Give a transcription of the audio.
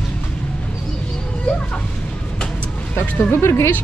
Так что выбор гречки.